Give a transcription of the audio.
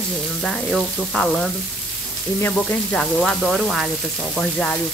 Agenda, eu tô falando e minha boca enche de água. Eu adoro alho, pessoal. Eu gosto de alho.